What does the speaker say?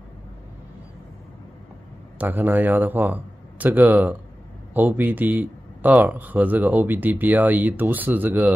打开蓝牙的话，这个 OBD2和这个 OBD-BR1都是这个。